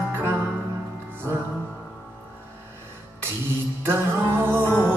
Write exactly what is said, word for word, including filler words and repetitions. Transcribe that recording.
Каза, ти даро.